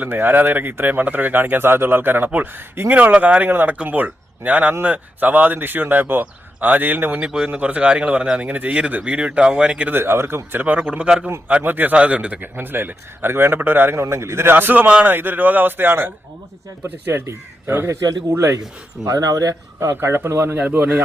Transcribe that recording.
ആരാധകരൊക്കെ ഇത്രയും മണ്ടത്തരമൊക്കെ കാണിക്കാൻ സാധ്യതയുള്ള ആൾക്കാരാണ്. അപ്പോൾ ഇങ്ങനെയുള്ള കാര്യങ്ങൾ നടക്കുമ്പോൾ ഞാൻ അന്ന് സവാദിന്റെ ഇഷ്യൂ ഉണ്ടായപ്പോൾ ആ ജയിലിന്റെ മുന്നിൽ പോയി കുറച്ച് കാര്യങ്ങൾ പറഞ്ഞാൽ ഇങ്ങനെ ചെയ്യരുത്, വീഡിയോ ഇട്ട് അവമാനിക്കരുത്, അവർക്കും ചിലപ്പോൾ അവരുടെ കുടുംബക്കാർക്കും ആത്മഹത്യ സാധ്യതയുണ്ട്. ഇതൊക്കെ മനസ്സിലായില്ലേ? അവർക്ക് വേണ്ടപ്പെട്ടവർ ആരെങ്കിലും ഉണ്ടെങ്കിൽ ഇതൊരു അസുഖമാണ്, ഇതൊരു രോഗാവസ്ഥയാണ്. സെക്സ്വാലിറ്റി, ചിലർക്ക് സെക്സ്വാലിറ്റി കൂടുതലായിരിക്കും. അതിനവരെ കഴപ്പെന്ന് പറഞ്ഞു, ഞരമ്പ് പറഞ്ഞു.